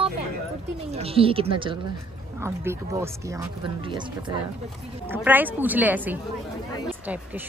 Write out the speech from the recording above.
कुर्ती नहीं है। ये कितना चल रहा है? अब बिग बॉस की आंख बन रही है इस पे तो यार। प्राइस पूछ ले ऐसे ही। इस टाइप के।